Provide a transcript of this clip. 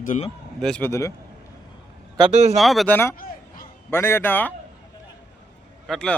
ఎద్దులు, దేశ పెద్దలు. కట్టు చూసినావా పెద్దనా? బండి కట్టినావా? కట్టలేదా?